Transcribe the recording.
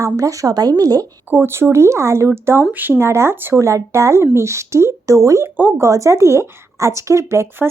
আমরা সবাই মিলে কচুরি, আলুর দম, সিঙাড়া, ছোলার ডাল, মিষ্টি, দই ও গজা দিয়ে আজকের ব্রেকফাস্ট।